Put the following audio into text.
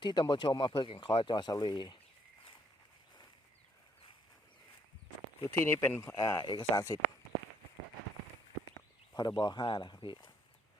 ที่ตำบลชมอำเภอแก่งคอยจังหวัดสระบุรี พื้นที่นี้เป็นเอกสารสิทธิ์พรบ5นะครับพี่